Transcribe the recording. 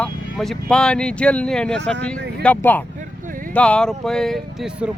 म्हणजे पाणी जल नेण्यासाठी डब्बा 10 रुपये, 30 रुपये.